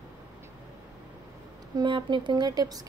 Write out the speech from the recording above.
मैं अपने finger tips.